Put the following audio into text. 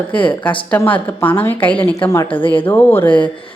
இருக்குது, கஷ்டமாக இருக்குது, பணமே கையில் நிற்க மாட்டுது. ஏதோ ஒரு.